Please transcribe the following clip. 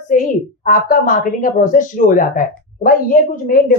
से ही आपका मार्केटिंग का प्रोसेस शुरू हो जाता है। तो भाई ये कुछ मेन।